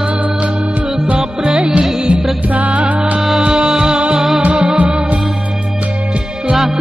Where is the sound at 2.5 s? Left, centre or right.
Right.